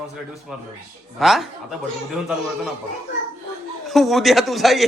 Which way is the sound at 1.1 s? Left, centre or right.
Centre.